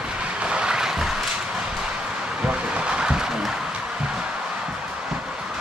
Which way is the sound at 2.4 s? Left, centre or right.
Centre.